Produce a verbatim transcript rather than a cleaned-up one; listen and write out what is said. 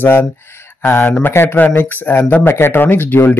And mechatronics and the mechatronics dual.